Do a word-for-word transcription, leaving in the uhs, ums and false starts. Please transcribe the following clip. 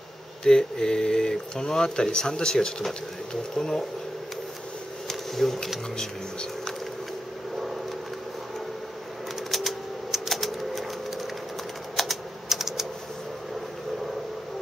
で、えー、この辺り三田市がちょっと待ってください。どこの要件か知りません。